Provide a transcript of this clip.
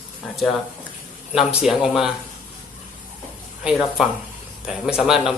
อาจจะ นำเสียงออกมา ให้รับฟัง แต่ไม่สามารถนำ